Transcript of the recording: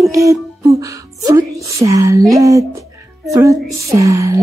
Fruit salad, fruit salad.